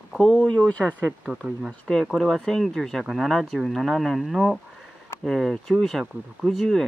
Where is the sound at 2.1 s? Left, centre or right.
Centre.